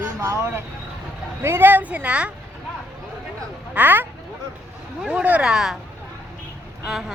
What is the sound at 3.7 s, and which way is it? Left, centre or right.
Speech, right.